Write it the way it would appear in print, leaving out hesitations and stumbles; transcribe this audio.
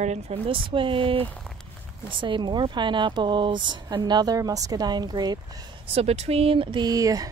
Garden from this way, we'll say more pineapples, another muscadine grape. So between the